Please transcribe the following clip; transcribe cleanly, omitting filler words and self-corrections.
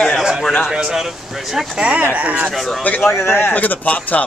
Yeah, we're not. Check that out. Look at that. Look at the pop top.